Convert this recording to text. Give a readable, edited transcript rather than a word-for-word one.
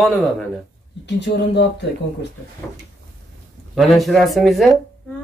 Mana. Ikkinchi o'rinda olibdi konkursda. Mana shu rasmingizni?